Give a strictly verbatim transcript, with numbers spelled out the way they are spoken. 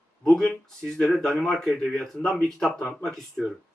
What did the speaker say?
Bugün sizlere Danimarka Edebiyatı'ndan bir kitap tanıtmak istiyorum.